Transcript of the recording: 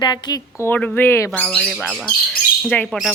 কি করবে বাবা রে বাবা। যাই পটা।